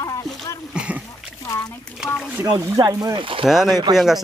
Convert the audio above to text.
सिगाङाव जि जायोमोन। नै फैहांगासिनो।